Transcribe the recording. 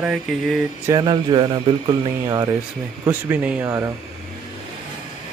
रहा है कि ये चैनल जो है ना बिल्कुल नहीं आ रहे, इसमें कुछ भी नहीं आ रहा।